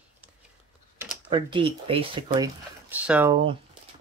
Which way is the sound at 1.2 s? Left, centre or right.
Centre.